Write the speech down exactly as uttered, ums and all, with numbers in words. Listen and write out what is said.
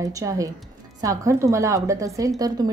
आहे. साखर तुम्हाला आवडत असेल तर तुम्ही.